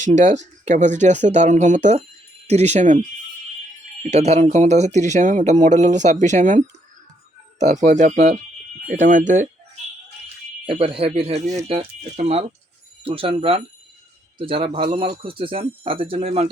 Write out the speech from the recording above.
মেশিনটার ক্যাপাসিটি আছে, ধারণ ক্ষমতা 30 mm। এটা ধারণ ক্ষমতা আছে 30 mm। এটা মডেল হলো 26 mm। তারপরে যে আপনার এটার মধ্যে একবার হেভি হেভি এটা একটা মাল, তুলসান ব্র্যান্ড। তো যারা ভালো মাল খুঁজতেছেন তাদের জন্য এই মালটা।